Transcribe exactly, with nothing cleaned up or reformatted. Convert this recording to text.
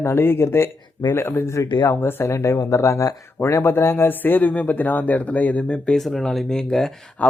நழுவிக்கிறதே மேலே அப்படின்னு சொல்லிட்டு அவங்க சைலண்டாகி வந்துடுறாங்க. உடனே பார்த்தீங்கன்னா சேதுவுமே பார்த்தீங்கன்னா அந்த இடத்துல எதுவுமே பேசுறதுனாலுமே இங்கே.